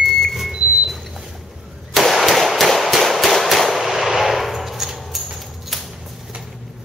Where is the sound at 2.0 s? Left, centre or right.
Centre.